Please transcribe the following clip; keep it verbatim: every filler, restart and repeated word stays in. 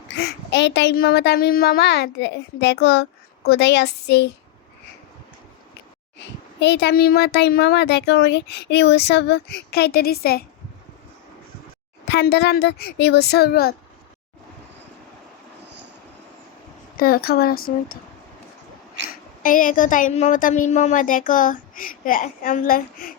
এই তাই মামা, তামিম মামা, দেখো কোথায় আসছি। এই তামিমা, তাই মামা, দেখো আমাকে লেবুর শরবত খাইতে দিছে, ঠান্ডা ঠান্ডা লেবুর শরবত। তো খাবার আসছে তো। এই দেখো তাই মামা, তামিম মামা, দেখো আমরা।